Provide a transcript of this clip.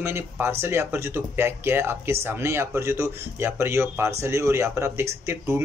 मैंने पार्सल यहाँ पर जो तो पैक किया है आपके सामने। यहाँ पर जो तो यहाँ पर यह पार्सल है और यहाँ पर आप देख सकते हैं 2।